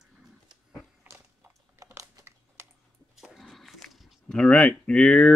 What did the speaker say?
All right, here